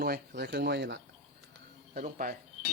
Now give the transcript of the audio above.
หน่วย ใส่เครื่องหน่วยนี่ล่ะ ใส่ลงไป